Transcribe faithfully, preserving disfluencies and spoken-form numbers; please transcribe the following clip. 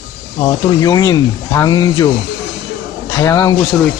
어, 또는 용인, 광주 다양한 곳으로.